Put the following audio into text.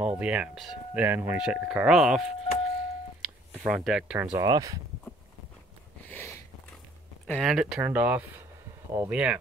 All the amps. Then when you shut your car off, the front deck turns off, and it turned off all the amps.